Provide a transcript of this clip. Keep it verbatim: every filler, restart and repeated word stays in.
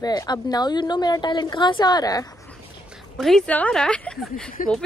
अब now you know मेरा talent कहाँ से आ रहा है, वहीं से आ रहा है। वो भी।